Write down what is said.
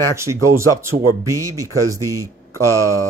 Actually goes up to a B because the